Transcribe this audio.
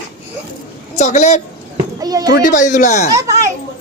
Chocolate, frutti पाहिजे तुला.